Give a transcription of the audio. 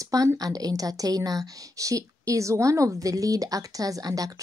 And entertainer. She is one of the lead actors and actresses.